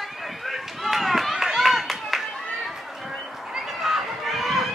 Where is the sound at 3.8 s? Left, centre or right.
Centre.